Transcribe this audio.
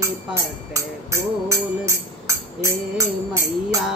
पट खोल दे मैया।